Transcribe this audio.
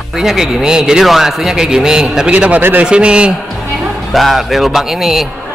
Aslinya kayak gini, jadi ruangan aslinya kayak gini. Tapi kita fotonya dari sini. Nah, dari lubang ini.